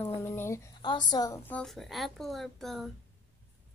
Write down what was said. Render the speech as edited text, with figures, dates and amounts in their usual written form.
Eliminated. Also, vote for Apple or Bone.